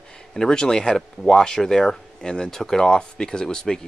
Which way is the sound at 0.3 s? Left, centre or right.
Centre.